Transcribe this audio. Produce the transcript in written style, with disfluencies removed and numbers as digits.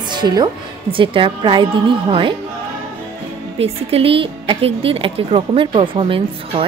ছিল, যেটা প্রায় দিনই হয়। বেসিক্যালি এক এক দিন এক এক রকমের পারফরমেন্স হয়।